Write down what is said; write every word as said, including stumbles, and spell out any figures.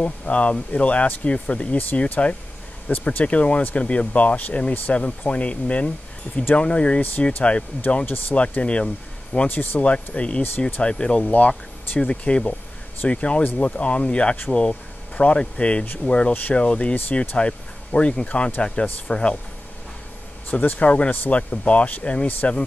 Um, it'll ask you for the E C U type. This particular one is gonna be a Bosch M E seven point eight Min. If you don't know your E C U type, don't just select any of them. Once you select a E C U type, it'll lock to the cable. So you can always look on the actual product page where it'll show the E C U type, or you can contact us for help. So this car, we're gonna select the Bosch M E seven.